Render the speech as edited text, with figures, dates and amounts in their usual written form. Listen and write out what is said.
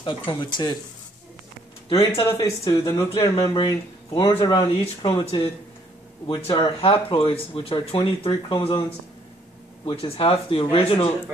A chromatid. During telophase 2, the nuclear membrane forms around each chromatid, which are haploids, which are 23 chromosomes, which is half the original.